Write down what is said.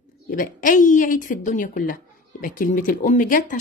يبقى أي عيد في الدنيا كلها. يبقى كلمة الأم جت.